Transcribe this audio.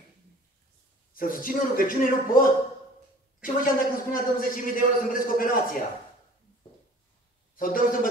Să-l susțin în rugăciune nu pot. Ce făceam dacă îmi spunea, dăm 10.000 de euro să-mi plătesc operația? Sau dăm să-mi